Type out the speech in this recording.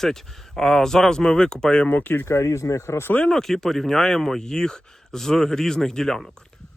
А зараз ми викопаємо кілька різних рослинок і порівняємо їх з різних ділянок.